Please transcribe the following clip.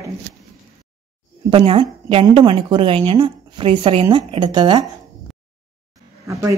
അപ്പോൾ ഞാൻ 2 മണിക്കൂർ കഴിഞ്ഞാണ് ഫ്രീസറിൽ നിന്ന് എടുത്തത്. അപ്പോൾ.